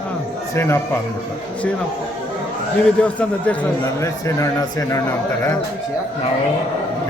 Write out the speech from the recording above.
ಸೇನಪ್ಪ ಅಂದ್ಬಿಟ್ಟು. ಶ್ರೀನಪ್ಪ. ನೀವು ಈ ದೇವಸ್ಥಾನದ ಅಧ್ಯಕ್ಷರು? ನಲ್ಲಿ ಸೇನಣ್ಣ ಸೇನಣ್ಣ ಅಂತಾರೆ. ನಾವು.